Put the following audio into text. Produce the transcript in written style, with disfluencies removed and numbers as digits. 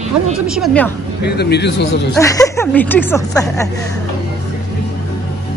ང་ཚོ་མི་ཤེས་པ་མེད། མི་དེ་མི་རིགས་སོ་སོ་རེད། མི་རིགས་སོ་སོ།